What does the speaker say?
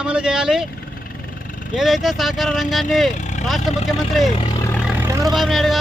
అమలు చేయాలి. ఏదైతే సహకార రంగాన్ని రాష్ట్ర ముఖ్యమంత్రి చంద్రబాబు నాయుడు గారు.